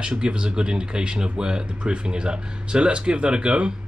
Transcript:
That should give us a good indication of where the proofing is at. So let's give that a go.